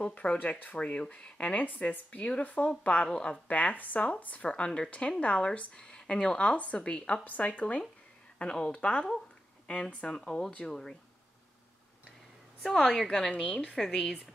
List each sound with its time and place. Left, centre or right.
0.1 s speech: left
0.7 s a woman's voice: left
12.9 s a woman's voice: centre